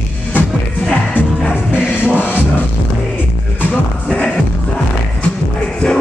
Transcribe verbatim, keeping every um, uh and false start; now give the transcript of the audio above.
With that has been one to bleed. Lost and silence, way too.